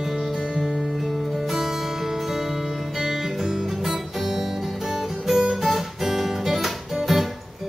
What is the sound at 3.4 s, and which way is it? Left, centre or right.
Music, centre.